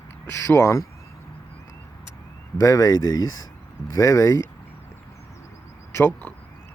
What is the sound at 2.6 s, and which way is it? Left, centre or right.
Speech, left.